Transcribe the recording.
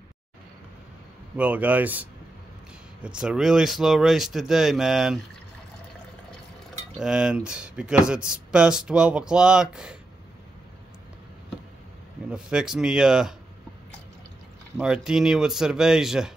Well, guys, it's a really slow race today, man. And because it's past 12 o'clock, I'm gonna fix me a martini with cerveja.